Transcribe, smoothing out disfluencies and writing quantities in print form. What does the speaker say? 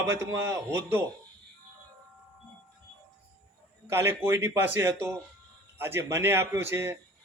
બાબતમાં હોદ્દો કાલે કોઈની પાસે હતો, આજે મને આપ્યો છે.